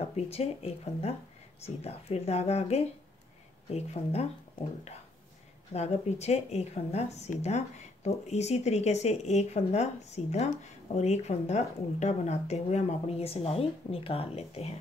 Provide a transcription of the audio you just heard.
पीछे एक फंदा सीधा, फिर धागा आगे एक फंदा उल्टा, धागा पीछे एक फंदा सीधा। तो इसी तरीके से एक फंदा सीधा और एक फंदा उल्टा बनाते हुए हम अपनी ये सिलाई निकाल लेते हैं।